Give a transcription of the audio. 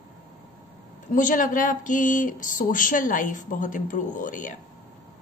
मुझे लग रहा है आपकी सोशल लाइफ बहुत इम्प्रूव हो रही है।